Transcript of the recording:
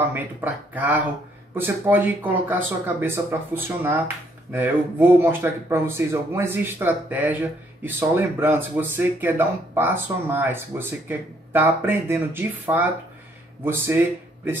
Para carro. Você pode colocar a sua cabeça para funcionar, né? Eu vou mostrar aqui para vocês algumas estratégias e só lembrando, se você quer dar um passo a mais, se você quer estar aprendendo de fato, você precisa.